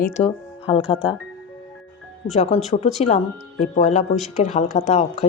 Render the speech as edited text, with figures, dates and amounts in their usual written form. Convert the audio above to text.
এই তো হালখাতা। যখন ছোট ছিলাম এই পয়লা বৈশাখের হালখাতা, অক্ষয়।